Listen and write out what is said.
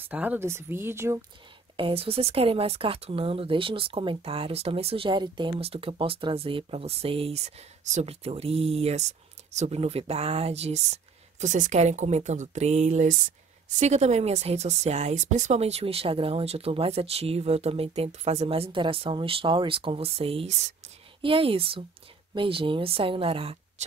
Gostado desse vídeo. Se vocês querem mais Cartoonando, deixem nos comentários. Também sugere temas do que eu posso trazer para vocês, sobre teorias, sobre novidades. Se vocês querem comentando trailers. Siga também minhas redes sociais, principalmente o Instagram, onde eu tô mais ativa. Eu também tento fazer mais interação no Stories com vocês. E é isso. Beijinhos, sayonara.